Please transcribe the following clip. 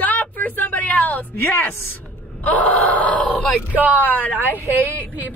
Up for somebody else. Yes. Oh my God, I hate people.